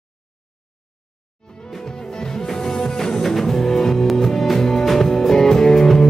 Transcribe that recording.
(no speech)